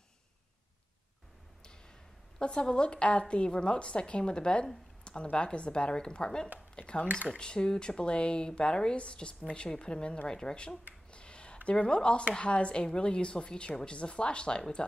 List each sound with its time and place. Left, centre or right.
2.3 s a woman's voice: left
11.1 s a sound: left
11.7 s a woman's voice: left